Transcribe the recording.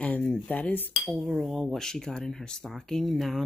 And that is overall what she got in her stocking. Now